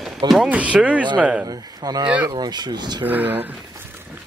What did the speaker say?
Wrong shoes, man. I know, I got the wrong shoes too.